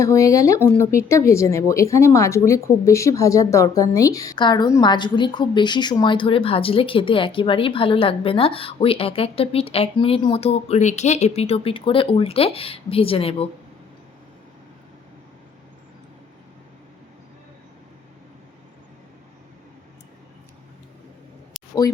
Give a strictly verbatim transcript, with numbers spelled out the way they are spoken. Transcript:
হয়ে গেলে অন্য পিঠটা ভেজে নেব। এখানে মাছগুলি খুব বেশি ভাজার দরকার নেই, কারণ মাছগুলি খুব বেশি সময় ধরে ভাজলে খেতে একেবারেই ভালো লাগবে না। ওই এক একটা পিঠ এক মিনিট মতো রেখে এপিট ওপিট করে উল্টে ভেজে নেব। ওই।